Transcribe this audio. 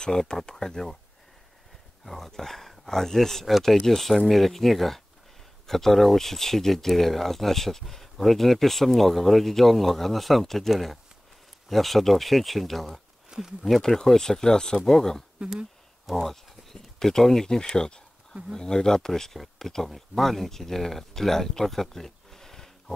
Сюда проходил. Вот. А здесь это единственная в мире книга, которая учит щадить деревья. А значит, вроде написано много, вроде дел много, а на самом-то деле я в саду вообще ничего не делаю. Мне приходится клясться Богом. Вот. Питомник не в счет. Иногда опрыскивать питомник. Маленькие деревья, тля, и только тли.